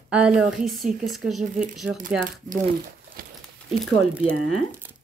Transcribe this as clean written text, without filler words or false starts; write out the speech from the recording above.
Alors ici, qu'est-ce que je vais... Je regarde. Bon, il colle bien.